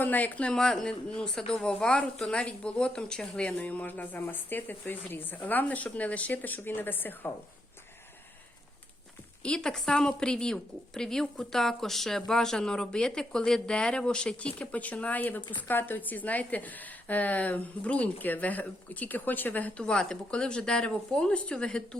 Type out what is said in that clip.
Як нема, ну, садового вару, то навіть болотом чи глиною можна замастити той зріз. Головне, щоб не лишити, щоб він не висихав. І так само прививку. Прививку також бажано робити, коли дерево ще тільки починає випускати оці, знаєте, бруньки, тільки хоче вегетувати. Бо коли вже дерево повністю вегетує,